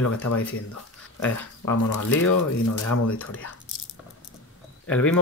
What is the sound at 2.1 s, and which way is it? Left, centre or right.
Speech, left.